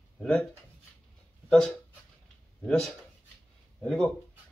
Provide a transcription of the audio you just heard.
열넷, 열다섯, 16, 17.